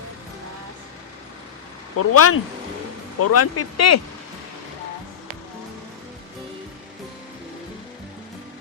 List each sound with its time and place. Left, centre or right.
2.0 s speech: left